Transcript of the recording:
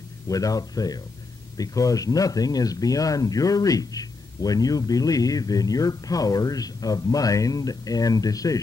without fail, because nothing is beyond your reach when you believe in your powers of mind and decision.